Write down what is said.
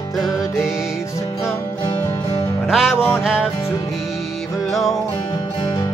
The days to come when I won't have to leave alone.